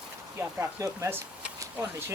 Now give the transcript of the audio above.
Yaprak dökmez. Onun için.